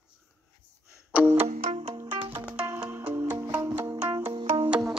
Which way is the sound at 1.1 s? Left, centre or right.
Right.